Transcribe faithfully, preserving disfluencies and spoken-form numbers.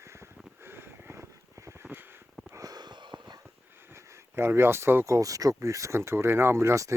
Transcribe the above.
Yani bir hastalık olsa çok büyük sıkıntı. Buraya ne ambulans ne